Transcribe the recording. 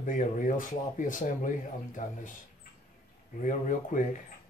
Be a real sloppy assembly. I've done this real, real quick.